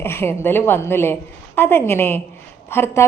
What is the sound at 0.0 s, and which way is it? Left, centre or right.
A woman's voice, centre.